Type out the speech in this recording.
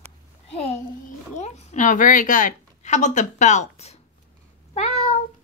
Yes. Oh, very good. How about the belt? Belt.